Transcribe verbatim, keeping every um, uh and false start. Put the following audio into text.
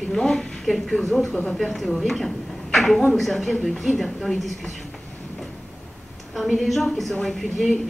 Rapidement quelques autres repères théoriques qui pourront nous servir de guide dans les discussions. Parmi les genres qui seront étudiés.